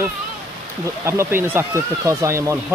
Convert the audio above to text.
I've not been as active because I am on